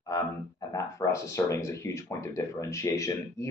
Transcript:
And that for us is serving as a huge point of differentiation.